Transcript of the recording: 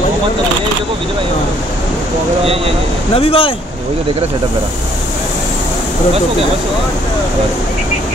ये देखो विजय भाई, ये नबी भाई वही तो देख रहा सेटअप मेरा। बस हो गया, बस हो गया।